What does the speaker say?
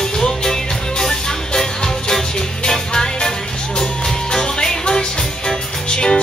如果你认为我们唱得好，就请你拍拍手，享受美好的时刻。